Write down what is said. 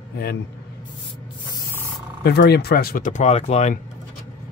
And been very impressed with the product line.